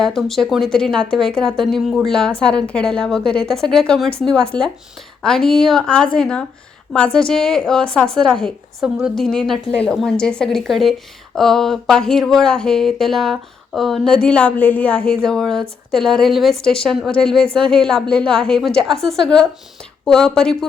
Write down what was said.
तुमचे कोणीतरी नातेवाईक राहतं निमगुडला, सारंगखेड्याला वगैरे, त्या सगळ्या कमेंट्स मी वाचल्या. आणि आज आहे ना, माझं जे सासर आहे समृद्धीने नटलेलं, म्हणजे सगळीकडे हिरवळ आहे, त्याला नदी लाभलेली आहे जवळच, त्याला रेल्वे स्टेशन, रेल्वेचं हे लाभलेलं आहे, म्हणजे असं सगळं परिपूर्ण.